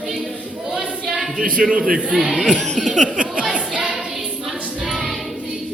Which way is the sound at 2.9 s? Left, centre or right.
Right.